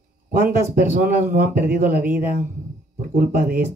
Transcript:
¿Cuántas personas no han perdido la vida por culpa de